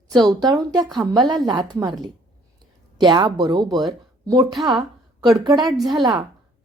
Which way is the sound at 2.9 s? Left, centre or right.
Centre.